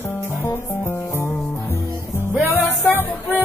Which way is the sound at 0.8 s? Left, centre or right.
Left.